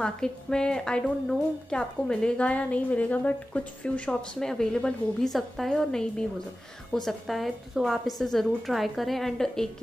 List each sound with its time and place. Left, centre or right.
0.0 s a woman's voice: centre